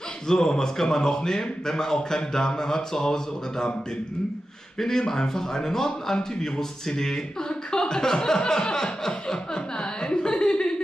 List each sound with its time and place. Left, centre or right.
0.3 s a man's voice: centre
4.7 s a man's voice: centre
10.0 s a sound: left